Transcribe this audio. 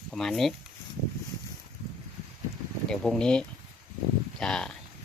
ประมาณนี้ เดี๋ยวพรุ่งนี้ จะ